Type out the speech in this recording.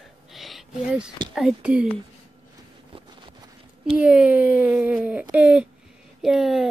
Yes, I did it. Yeah. Yeah.